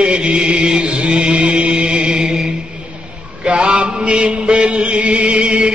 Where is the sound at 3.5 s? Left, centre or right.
Right.